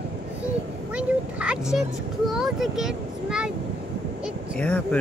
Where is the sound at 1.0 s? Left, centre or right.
Centre.